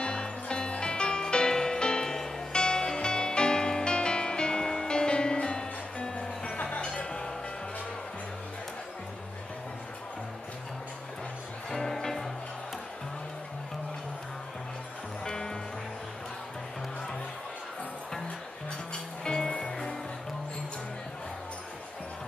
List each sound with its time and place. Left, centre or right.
0.0 s music: left
11.7 s music: centre
15.2 s music: centre
19.2 s music: centre